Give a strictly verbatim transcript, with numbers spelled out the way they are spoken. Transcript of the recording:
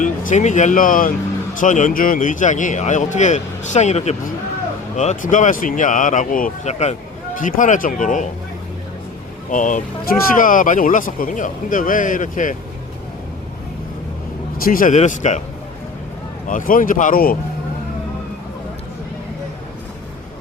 재닛 옐런 전 연준 의장이 아니 어떻게 시장이 이렇게 무, 어, 둔감할 수 있냐라고 약간 비판할 정도로 어, 증시가 많이 올랐었거든요. 근데 왜 이렇게 증시가 내렸을까요? 어, 그건 이제 바로.